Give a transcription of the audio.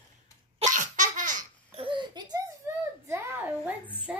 It just fell down. 1 second.